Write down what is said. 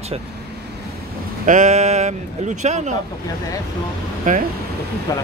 Certo. Luciano. Soltanto che adesso Eh? Con tutta la